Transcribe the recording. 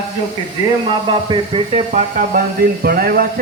રાખજો કે જે મા બાપે પેટે પાટા બાંધીને ભણાવ્યા છે.